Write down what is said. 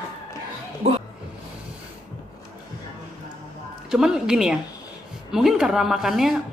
Cuman gini ya, mungkin karena makannya.